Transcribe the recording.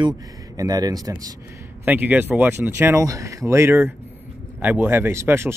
In that instance. Thank you guys for watching the channel. Later, I will have a special